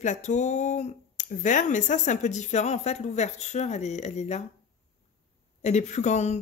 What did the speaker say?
Plateau vert, mais ça c'est un peu différent en fait, l'ouverture elle est là. Elle est plus grande.